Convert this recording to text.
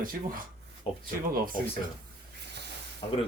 실버가 없죠. 실버가 없으니까. 없어요. 안 그래도.